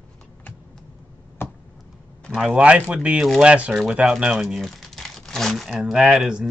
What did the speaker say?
My life would be lesser without knowing you. And that is